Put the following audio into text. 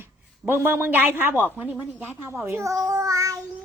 เบิ่งเบิ่งเบิ่งยายพาบอกมานี่มานี่ยายพาบอกเอง ช่วย